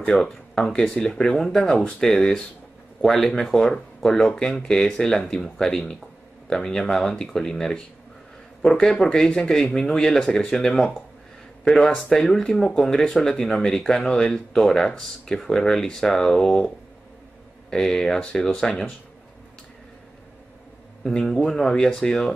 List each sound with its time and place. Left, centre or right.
0.1 s speech: centre
11.9 s speech: centre
17.6 s speech: centre
21.0 s speech: centre